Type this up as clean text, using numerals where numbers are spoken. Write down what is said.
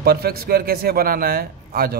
Perfect square कैसे बनाना है, आ जाओ।